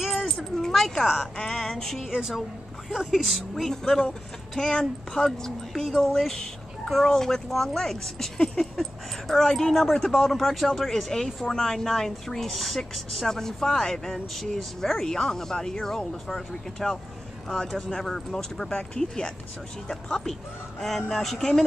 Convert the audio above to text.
Is Micah, and she is a really sweet little tan pug beagle-ish girl with long legs. Her ID number at the Baldwin Park Shelter is A4993675, and she's very young, about a year old as far as we can tell. Doesn't have most of her back teeth yet, so she's a puppy. And she came in